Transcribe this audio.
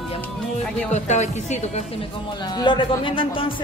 Muy rico, estaba exquisito, casi me como la... ¿Lo recomienda entonces?